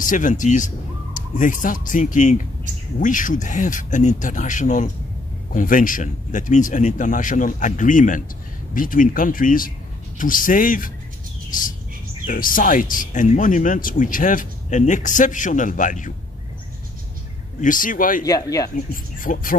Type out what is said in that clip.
70s, they start thinking we should have an international convention, that means an international agreement between countries to save sites and monuments which have an exceptional value. You see why? Yeah. From